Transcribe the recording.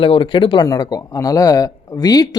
ஒரு கெடுப்பலன் நடக்கும். அதனால் வீட்டில்.